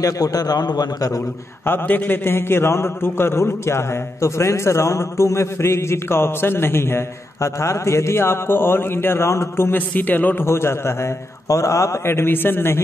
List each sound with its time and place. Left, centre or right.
1.7 s a man's voice: left
2.2 s a man's voice: left
7.4 s a man's voice: left
9.7 s a man's voice: left
10.4 s a man's voice: left
11.4 s a man's voice: left
12.1 s a man's voice: left